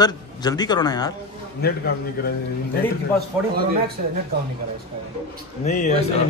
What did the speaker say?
Sir जल्दी करो ना यार। नेट काम नहीं कर रहा है। गरीब के पास 14 प्रो मैक्स है, नेट काम नहीं कर रहा इसका। नहीं ऐसे।